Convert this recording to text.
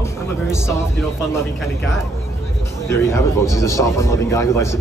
I'm a very soft, fun-loving kind of guy. There you have it, folks. He's a soft, fun-loving guy who likes to